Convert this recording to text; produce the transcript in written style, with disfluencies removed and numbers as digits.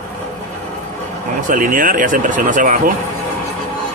Vamos a alinear y hacen presión hacia abajo.